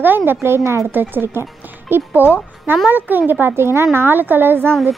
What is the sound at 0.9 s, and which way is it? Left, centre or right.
A woman's voice, right.